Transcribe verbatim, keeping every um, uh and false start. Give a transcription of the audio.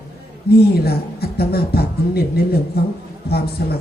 นี่แหละอาตมาภาพถึงเน้นในเรื่องของความสมัคร